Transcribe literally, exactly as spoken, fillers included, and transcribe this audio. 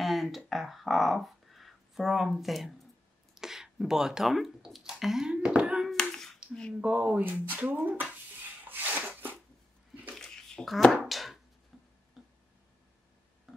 And a half from the bottom, and um, I'm going to cut.